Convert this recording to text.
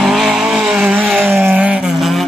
(no speech)